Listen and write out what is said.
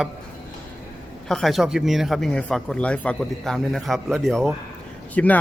ถ้าใครชอบคลิปนี้นะครับยังไงฝากกดไลค์ฝากกดติดตามด้วยนะครับ แล้วเดี๋ยว คลิปหน้า